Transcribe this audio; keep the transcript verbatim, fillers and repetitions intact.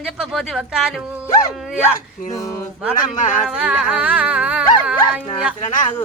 చెప్పపోతే ఒక్క నువ్వు. నేను చూడమ్మా. నా శరణాగు.